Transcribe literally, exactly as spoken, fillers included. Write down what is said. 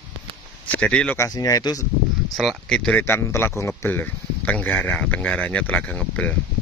Jadi lokasinya itu Kidulitan Telaga Ngebel, Tenggara, tenggaranya Telaga Ngebel.